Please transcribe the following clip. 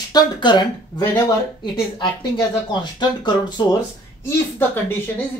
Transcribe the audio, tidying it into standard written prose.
Constant current whenever it is acting as a constant current source if the condition is